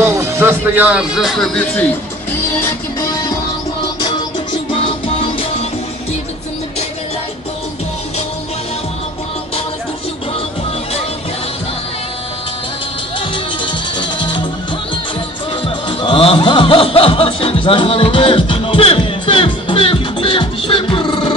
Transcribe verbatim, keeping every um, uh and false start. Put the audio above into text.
Zesde jaar, zesde editie. Daar zijn we weer. Piep, piep, piep, piep, piep.